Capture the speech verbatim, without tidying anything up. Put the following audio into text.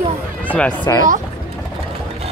Sve se.